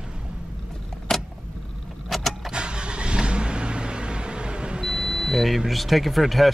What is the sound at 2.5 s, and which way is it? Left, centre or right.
Vehicle, right.